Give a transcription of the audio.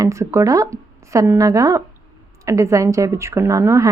Hands కూడా సన్నగా design చేయించుకున్నాను.